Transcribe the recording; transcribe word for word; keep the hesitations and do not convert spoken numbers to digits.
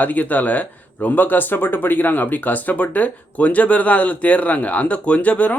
ஆதிக்கத்தால் ரொம்ப கஷ்டப்பட்டு படிக்கிறாங்க. அப்படி கஷ்டப்பட்டு கொஞ்சம் பேர் தான் அதில் தேர்றாங்க. அந்த கொஞ்சம் பேரும்.